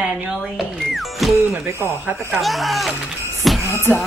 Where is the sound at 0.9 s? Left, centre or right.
Centre.